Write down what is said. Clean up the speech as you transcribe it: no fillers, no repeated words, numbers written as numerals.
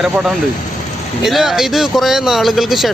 പടമുണ്ട്. ഇത് കുറേ നാളുകൾക്ക് ശേഷം.